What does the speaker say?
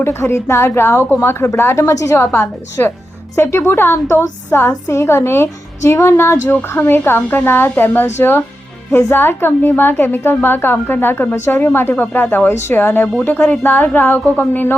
ખરીદનાર ગ્રાહકોમાં ખળભળાટ મચી જવા પામેલ છે. સેફ્ટી બૂટ આમ તો સાહસિક અને જીવનના જોખમે કામ કરનાર તેમજ હેઝાર્ડ કંપનીમાં કેમિકલમાં કામ કરનાર કર્મચારીઓ માટે વપરાતા હોય છે અને બૂટ ખરીદનાર ગ્રાહકો કંપનીનો.